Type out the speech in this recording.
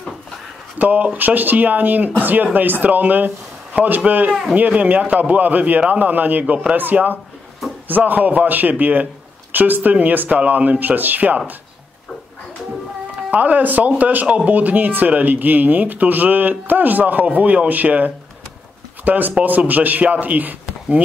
To chrześcijanin z jednej strony, choćby nie wiem jaka była wywierana na niego presja, zachowa siebie czystym, nieskalanym przez świat. Ale są też obłudnicy religijni, którzy też zachowują się w ten sposób, że świat ich